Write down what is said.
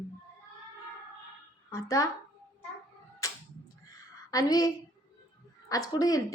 आता अन्वी, आज कुठे गेलती?